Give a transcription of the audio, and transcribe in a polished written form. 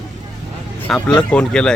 आपल्याला फोन केलाय.